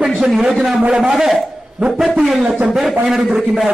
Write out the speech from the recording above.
Pension Yojana மூலமாக 37 லட்சம் பேர் பயனடைந்திருக்கின்றார்கள்.